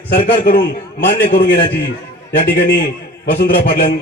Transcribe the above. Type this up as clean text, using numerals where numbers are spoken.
सरकारकडून मान्य करून घेण्याची या ठिकाणी वसंतराव पाटलां.